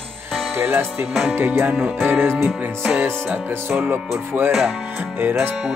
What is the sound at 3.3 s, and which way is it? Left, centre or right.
Speech, right.